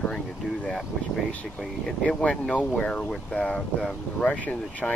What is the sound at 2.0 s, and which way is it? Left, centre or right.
Speech, centre.